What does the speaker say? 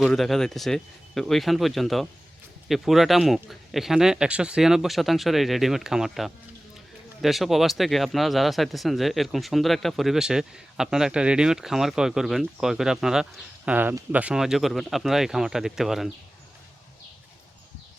গরু দেখা যাইতেছে, ওইখান পর্যন্ত এই পুরাটা মুখ এখানে 196 শতাংশের এই রেডিমেড খামারটা। দেশ ও প্রবাস থেকে আপনারা যারা চাইতেছেন যে এরকম সুন্দর একটা পরিবেশে আপনারা একটা রেডিমেড খামার ক্রয় করবেন, ক্রয় করে আপনারা ব্যবসা বাণিজ্য করবেন, আপনারা এই খামারটা দেখতে পারেন।